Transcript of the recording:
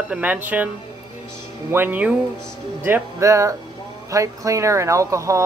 To mention, when you dip the pipe cleaner in alcohol